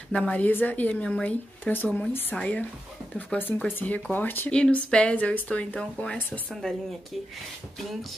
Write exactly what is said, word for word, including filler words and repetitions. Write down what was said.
Da Marisa, e a minha mãe transformou em saia. Então ficou assim com esse recorte. E nos pés eu estou então com essa sandalinha aqui, pink.